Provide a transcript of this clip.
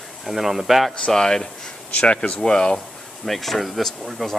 And then on the back side, check as well, make sure that this board goes